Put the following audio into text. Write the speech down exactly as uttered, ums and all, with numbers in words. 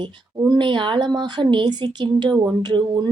உன்னை ஆழமாக நேசிக்கின்ற ஒன்று.